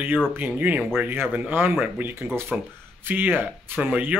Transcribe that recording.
European Union, where you have an on-ramp where you can go from fiat, from a